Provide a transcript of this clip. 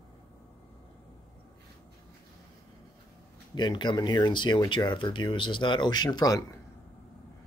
Again, coming here and seeing what you have for views. It's not ocean front.